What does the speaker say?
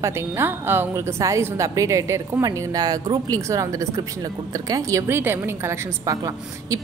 பார்த்தீங்கன்னா உங்களுக்கு சாரீஸ் வந்து அப்டேட் ஆகிட்டே இருக்கும். அண்ட் நீங்கள் குரூப் லிங்க்ஸும் நான் வந்து டிஸ்கிரிப்ஷனில் கொடுத்துருக்கேன். எவ்ரி டைமும் நீங்கள் கலெக்ஷன்ஸ் பார்க்கலாம். இப்போ.